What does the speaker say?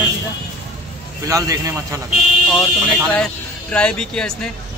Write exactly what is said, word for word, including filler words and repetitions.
फिलहाल देखने में अच्छा लग रहा है। और तुमने ट्राई ट्राई भी किया इसने।